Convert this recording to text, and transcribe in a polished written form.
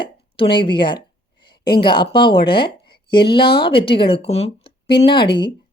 துணைவியார். எங்கள் அப்பாவோட எல்லா வெற்றிகளுக்கும் பின்னாடி.